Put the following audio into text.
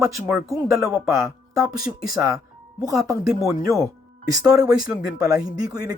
Much more kung dalawa pa, tapos yung isa, mukha pang demonyo. Story-wise lang din pala, hindi ko.